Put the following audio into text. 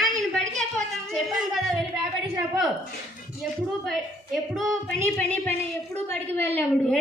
నేను బడికే పోతాను. చెప్పాను కదా, వెళ్ళి బ్యాగ్ పడేసి పో. ఎప్పుడు పని పని పని, ఎప్పుడు బడికి వెళ్ళేవాడు.